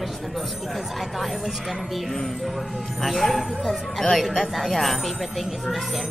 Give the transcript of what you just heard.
The most because I thought it was gonna be weird because everything Like that, that's my favorite thing is in a sandwich.